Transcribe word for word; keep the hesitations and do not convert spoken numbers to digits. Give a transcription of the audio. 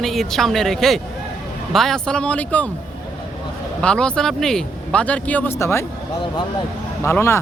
ঈদ সামনে রেখে। ভাই আসসালামু আলাইকুম, ভালো আছেন আপনি? বাজার কি অবস্থা ভাই? বাজার ভালো নাই। ভালো না?